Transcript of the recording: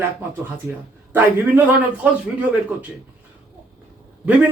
একমাত্র হাতিয়ার। তাই বিভিন্ন ধরনের ফলস ভিডিও বের করছে, বিভিন্ন।